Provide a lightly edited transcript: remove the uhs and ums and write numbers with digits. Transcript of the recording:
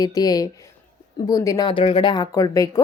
ರೀತಿ ಬೂಂದಿನ ಅದರೊಳಗಡೆ ಹಾಕ್ಕೊಳ್ಬೇಕು.